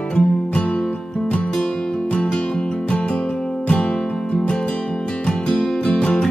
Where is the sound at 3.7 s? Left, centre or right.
Left.